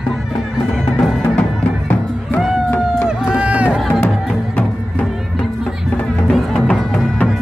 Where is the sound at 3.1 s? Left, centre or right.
Centre.